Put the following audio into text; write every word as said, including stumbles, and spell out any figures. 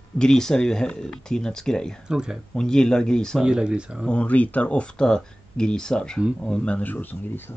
Grisar är ju he- Tinets grej. Okej. Hon gillar grisar. Hon gillar grisar. Ja. Och hon ritar ofta grisar Mm. och människor som grisar.